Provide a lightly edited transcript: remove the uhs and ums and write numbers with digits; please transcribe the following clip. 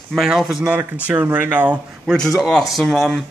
My health is not a concern right now, which is awesome.